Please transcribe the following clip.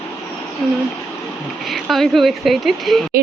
আমি খুব এক্সাইটেড।